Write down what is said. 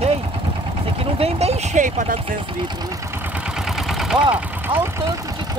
Isso aqui não vem bem cheio para dar 200 litros, né? Ó, olha o tanto de